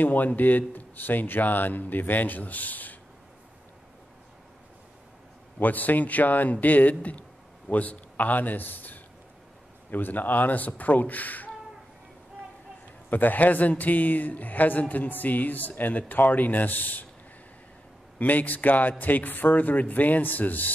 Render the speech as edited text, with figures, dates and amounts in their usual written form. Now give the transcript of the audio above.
One did St. John the Evangelist. What St. John did was honest. It was an honest approach. But the hesitancies and the tardiness makes God take further advances.